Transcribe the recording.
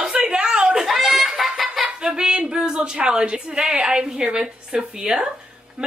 Upside down! The Bean Boozled Challenge. Today I'm here with Sophia,